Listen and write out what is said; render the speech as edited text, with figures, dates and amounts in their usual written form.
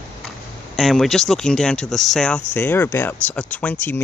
And we're just looking down to the south there, about a 20